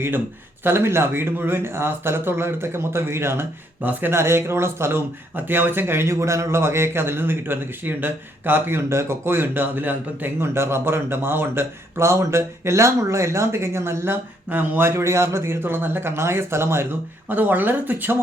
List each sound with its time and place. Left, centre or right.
0.6 s speech: right